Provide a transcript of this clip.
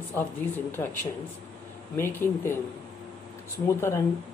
Of these interactions, making them smoother and